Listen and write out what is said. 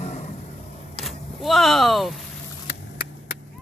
Whoa.